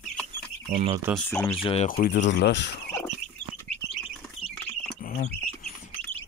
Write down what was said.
Onlar da sürümüze ayak uydururlar.